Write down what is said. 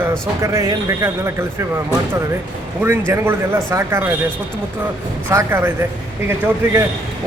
ಸೌಕರ್ಯ ಏನು ಬೇಕಾ ಅದನ್ನೆಲ್ಲ ಕಲ್ಪನೆ ಮಾಡ್ತಾ ಇದ್ದೀವಿ. ಊರಿನ ಜನಗಳದ್ದೆಲ್ಲ ಸಹಕಾರ ಇದೆ, ಸುತ್ತಮುತ್ತ ಸಹಕಾರ ಇದೆ. ಈಗ ಚೌಟ್ರಿಗೆ.